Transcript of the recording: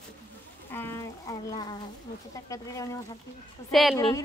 A la muchacha que otro día venimos aquí. Selmi.